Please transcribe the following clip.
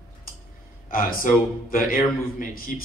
So the air movement keeps